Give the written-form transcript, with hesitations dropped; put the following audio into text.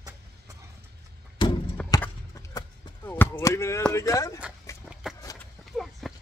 Oh, we're waving at it again? Yes.